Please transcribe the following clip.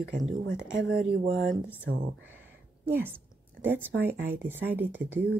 You can do whatever you want. So yes, that's why I decided to do